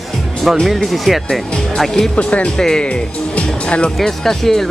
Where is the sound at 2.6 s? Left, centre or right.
Centre.